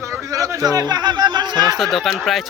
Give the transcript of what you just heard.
তো সমস্ত দোকান প্রায়।